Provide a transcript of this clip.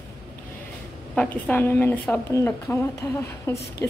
पाकिस्तान में मैंने साबुन रखा हुआ था, उसके।